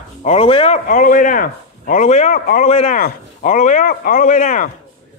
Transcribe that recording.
All the way up, all the way down. All the way up, all the way down. All the way up, all the way down.